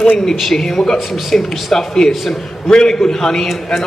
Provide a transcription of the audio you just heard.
Filling mixture here, and we've got some simple stuff here, some really good honey, and